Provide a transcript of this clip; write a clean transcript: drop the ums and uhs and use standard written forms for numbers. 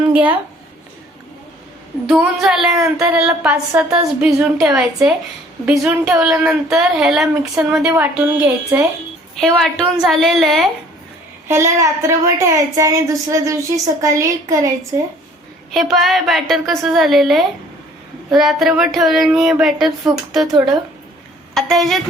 घ्या. धुवून झाल्यानंतर ह्याला 5-6 तास भिजून ठेवायचे. भिजून ठेवल्यानंतर ह्याला मिक्सरमध्ये वाटून घ्यायचंय. हे वाटून झालेलं आहे. ह्याला रात्रभर ठेवायचं आणि दुसऱ्या दिवशी सकाळी करायचंय. हे पहा, बॅटर कसं झालेलं आहे. रात्रभर ठेवल्याने हे बॅटर फुगतं थोडं. आता ह्याच्यात.